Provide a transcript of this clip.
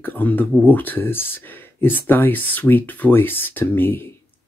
On the waters is thy sweet voice to me.